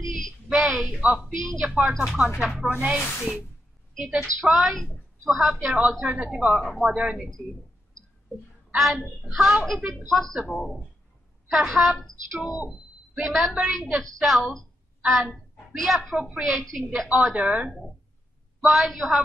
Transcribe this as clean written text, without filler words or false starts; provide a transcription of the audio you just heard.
Way of being a part of contemporaneity is a try to have their alternative modernity. And how is it possible? Perhaps through remembering the self and reappropriating the other while you have